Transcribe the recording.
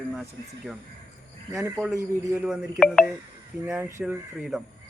എന്ന് ആശംസിക്കുകയാണ്. ഞാനിപ്പോൾ ഈ വീഡിയോയിൽ വന്നിരിക്കുന്നത് ഫിനാൻഷ്യൽ ഫ്രീഡം.